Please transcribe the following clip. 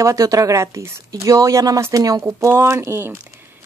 Llévate otra gratis. Yo ya nada más tenía un cupón y